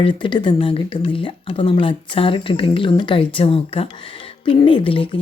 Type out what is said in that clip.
പഴുത്തിട്ട് തിന്നാൻ കിട്ടുന്നില്ല. അപ്പോൾ നമ്മൾ അച്ചാറിട്ടിട്ടെങ്കിലും ഒന്ന് കഴിച്ച് നോക്കാം. പിന്നെ ഇതിലേക്ക്.